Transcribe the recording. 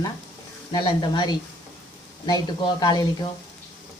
நல்லா இந்த மாதிரி நைட்டுக்கோ காலையிலைக்கோ.